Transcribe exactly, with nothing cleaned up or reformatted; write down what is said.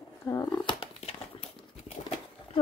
Um,